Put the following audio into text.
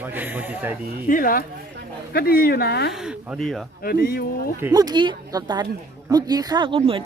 ว่าแกเป็นคนจิตใจดี นี่เหรอ ก็ดีอยู่นะ เอาดีเหรอ เออดีอยู่ โอเค เมื่อกี้กัปตัน เมื่อกี้ข้าก็เหมือน